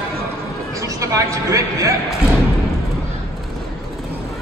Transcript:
Trust the bike to grip, yeah.